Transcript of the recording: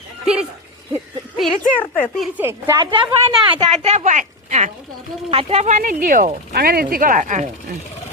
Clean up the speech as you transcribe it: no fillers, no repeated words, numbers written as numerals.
തിരിച്ചേർത്ത് തിരിച്ച്. ടാറ്റാ പാനാ, ടാറ്റാ പാൻ. ആ, ടാറ്റാ പാൻ ഇല്ലയോ? അങ്ങനെ ഇരുത്തിക്കോളാം. ആ.